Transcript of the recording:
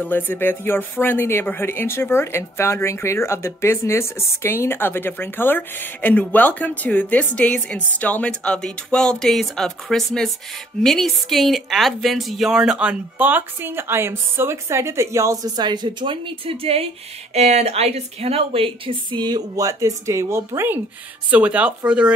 Elizabeth, your friendly neighborhood introvert and founder and creator of the business Skein of a Different Color, and welcome to this day's installment of the 12 Days of Christmas Mini Skein Advent Yarn Unboxing. I am so excited that y'all's decided to join me today, and I just cannot wait to see what this day will bring. So without further